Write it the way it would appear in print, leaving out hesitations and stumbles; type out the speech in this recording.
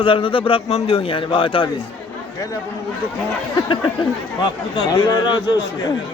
Pazarında da bırakmam diyorsun yani Vahit abi. Hele bunu bulduk mu? Bak bu da Allah razı olsun.